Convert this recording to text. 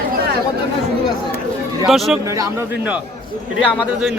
দর্শক, আমরা জন্য, এটি আমাদের জন্য।